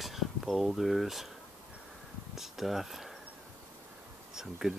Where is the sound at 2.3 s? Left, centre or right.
Centre.